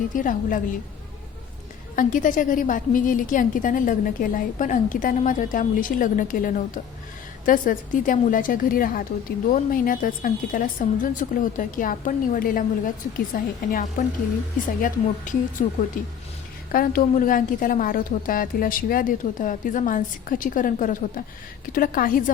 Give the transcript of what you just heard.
ती राहू लागली. अंकिताच्या घरी बातमी गेली की अंकितानं लग्न केलं आहे, पण अंकितानं मात्र त्या मुलीशी लग्न केलं नव्हतं. तसंच ती त्या मुलाच्या घरी राहत होती. 2 महिन्यातच अंकिताला समजून चुकलं होतं की आपण निवडलेला मुलगा चुकीचा आहे आणि आपण केली ही सगळ्यात मोठी चूक होती. कारण तो मुलगा अंकिताला मारत होता, तिला शिव्या देत होता, तिचं मानसिक खच्चीकरण करत होता की तुला काही.